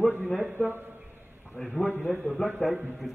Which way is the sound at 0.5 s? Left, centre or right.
Right.